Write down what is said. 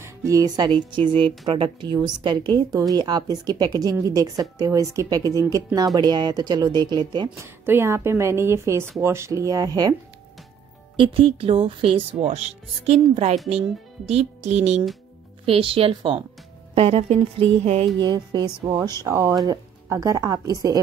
ये सारी चीज़ें प्रोडक्ट यूज़ करके। तो ये आप इसकी पैकेजिंग भी देख सकते हो, इसकी पैकेजिंग कितना बढ़िया है। तो चलो देख लेते हैं। तो यहाँ पे मैंने ये फेस वॉश लिया है, Ethiglo face wash, skin brightening, deep cleaning, facial foam, paraffin free है ये फेस वॉश। और अगर आप इसे